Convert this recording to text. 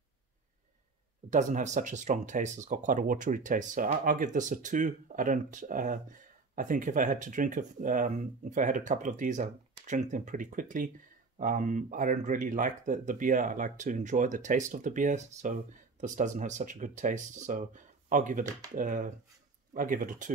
It doesn't have such a strong taste. It's got quite a watery taste. So I'll give this a 2. I don't. I think if I had to drink, if I had a couple of these, I'd drink them pretty quickly. I don't really like the beer. I like to enjoy the taste of the beer. So this doesn't have such a good taste. So I'll give it a 2.